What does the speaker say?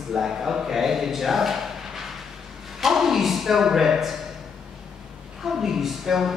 Black. Okay, good job. How do you spell red? How do you spell